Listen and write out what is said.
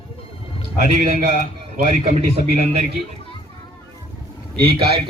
అదేవిధంగా వారి కమిటీ సభ్యులందరికీ ఈ కార్యక్రమం.